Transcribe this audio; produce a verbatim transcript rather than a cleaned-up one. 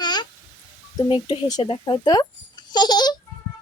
তুমি একটু হেসে দেখাও তো।